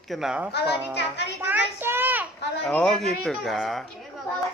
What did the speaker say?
Kenapa? Kalau dicakar itu guys. Kalau dicakar Oh gitu itu kah?